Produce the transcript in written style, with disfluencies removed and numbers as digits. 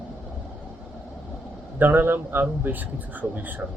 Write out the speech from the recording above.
দাঁড়ালাম আরও বেশ কিছু ছবির সামনে।